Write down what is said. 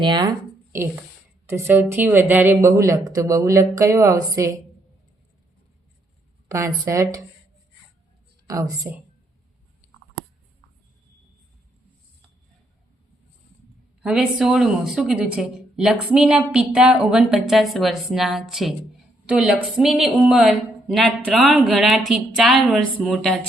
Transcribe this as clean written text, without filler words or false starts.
1. તો સૌથી વધારે બહુલક, તો બહુલક કયો આવશે? 65 આવશે. હવે 16મું શું કીધું છે? લક્ષ્મીના પિતા 49 વર્ષના છે, તો લક્ષ્મીની ઉંમરના 3 ગણાથી 4 વર્ષ મોટા.